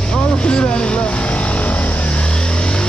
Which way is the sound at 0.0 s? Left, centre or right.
Left.